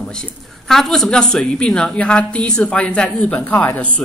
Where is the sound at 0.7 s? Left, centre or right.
Centre; by 3.8 s left.